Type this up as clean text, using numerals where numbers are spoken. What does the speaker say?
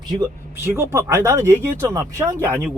비겁한, 아니 나는 얘기했잖아. 피한 게 아니고.